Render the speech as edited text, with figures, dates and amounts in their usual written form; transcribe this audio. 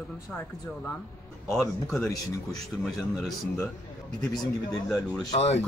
Şarkıcı olan. Abi bu kadar işinin koşturmacanın arasında bir de bizim gibi delilerle uğraşıp Ay.